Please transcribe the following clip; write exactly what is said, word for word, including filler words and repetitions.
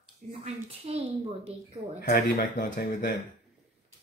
nineteen would be good. How do you make nineteen with them?